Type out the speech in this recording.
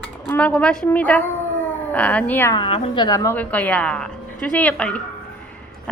엄마 고맙습니다. 아니야, 혼자 다 먹을 거야. 주세요, 빨리.